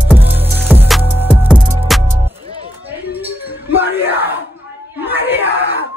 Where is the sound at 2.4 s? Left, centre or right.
Centre.